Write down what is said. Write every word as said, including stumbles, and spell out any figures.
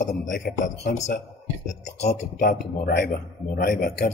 الضعيفة بتاعته خمسة، التقاطع بتاعته مرعبة مرعبة. كارت.